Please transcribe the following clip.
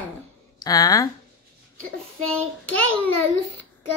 Ah? Volcanoes.